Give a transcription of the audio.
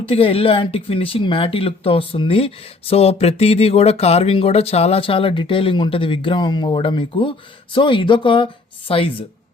పూర్తిగా yellow antique finishing మ్యాటీ లుక్తో వస్తుంది. సో ప్రతిదీ కూడా కార్వింగ్ కూడా చాలా చాలా డీటెయిలింగ్ ఉంటుంది విగ్రహం కూడా మీకు. సో ఇదొక సైజ్.